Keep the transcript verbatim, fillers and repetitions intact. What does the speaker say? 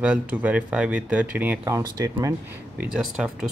Well, to verify with the trading account statement, we just have to